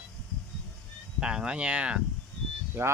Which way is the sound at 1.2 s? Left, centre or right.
Centre.